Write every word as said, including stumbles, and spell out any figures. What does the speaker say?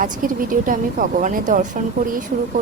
আজকের ভিডিওটা আমি ভগবানের দর্শন করিয়ে শুরু।